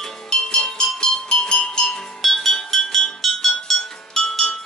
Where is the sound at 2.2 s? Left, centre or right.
Centre.